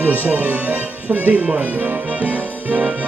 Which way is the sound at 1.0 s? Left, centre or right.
Right.